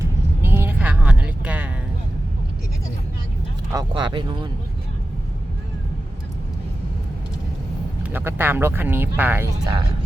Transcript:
นี่นะคะหอนาฬิกา ออกขวาไปนู่น แล้วก็ตามรถคันนี้ไปจ้ะ